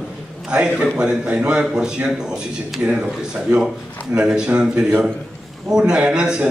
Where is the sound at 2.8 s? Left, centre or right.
Right.